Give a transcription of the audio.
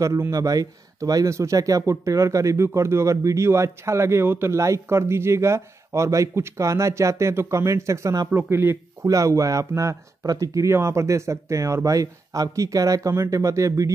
कर लूँगा भाई। तो भाई मैं सोचा कि आपको ट्रेलर का रिव्यू कर दूँ। अगर वीडियो अच्छा लगे हो तो लाइक कर दीजिएगा, और भाई कुछ कहना चाहते हैं तो कमेंट सेक्शन आप लोग के लिए खुला हुआ है, अपना प्रतिक्रिया वहाँ पर दे सकते हैं। और भाई आपकी क्या राय कमेंट में बताइए। वीडियो।